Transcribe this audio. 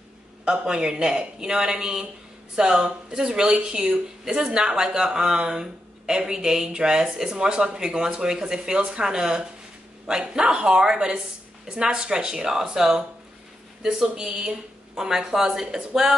up on your neck. You know what I mean? So this is really cute. This is not like a everyday dress. It's more so like if you're going somewhere, because it feels kind of like not hard, but it's not stretchy at all. So this will be on my closet as well.